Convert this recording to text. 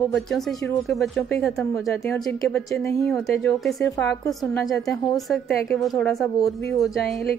वो बच्चों से शुरू होकर बच्चों पे ख़त्म हो जाती हैं और जिनके बच्चे नहीं होते, जो कि सिर्फ आपको सुनना चाहते हैं, हो सकता है कि वो थोड़ा सा बोर भी हो जाएं।